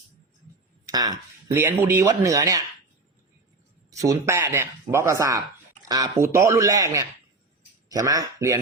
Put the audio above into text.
เหรียญบูดีวัดเหนือเนี่ย08เนี่ยบล็อกกระสาบปูโต๊ะรุ่นแรกเนี่ย ใช่ไหมเหรียญ